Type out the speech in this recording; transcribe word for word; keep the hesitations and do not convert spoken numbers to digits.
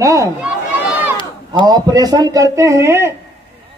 ना। ऑपरेशन करते हैं।